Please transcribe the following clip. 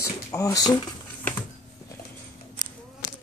Awesome.